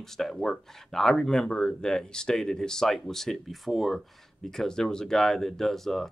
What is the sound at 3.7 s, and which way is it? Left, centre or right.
Speech, centre.